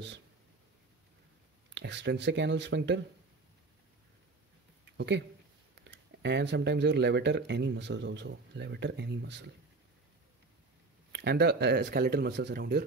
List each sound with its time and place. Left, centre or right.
1.7 s speech: right
4.9 s speech: right
11.1 s speech: right